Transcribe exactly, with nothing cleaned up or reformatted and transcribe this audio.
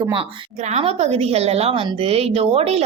கிராம பகுதிகளெல்லாம் வந்து இந்த ஓடையில்.